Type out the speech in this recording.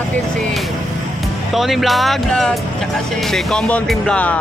Natin si Tony Vlog, Vlog, tsaka si Combon Team Vlog.